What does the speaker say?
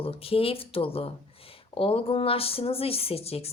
Keyif dolu, olgunlaştığınızı hissedeceksiniz.